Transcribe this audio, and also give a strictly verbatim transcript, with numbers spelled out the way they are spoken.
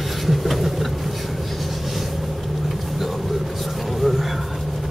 Go a little bit slower.